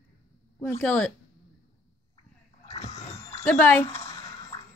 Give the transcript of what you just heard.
I'm gonna kill it. Goodbye.